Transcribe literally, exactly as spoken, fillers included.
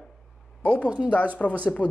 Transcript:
Oportunidades para você poder.